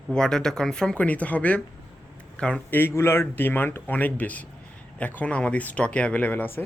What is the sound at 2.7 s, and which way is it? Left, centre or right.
Speech, left.